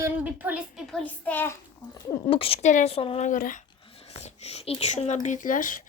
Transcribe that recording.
Bir polis, bir polis de. Bu küçükler en son ona göre. İlk şunlar büyükler.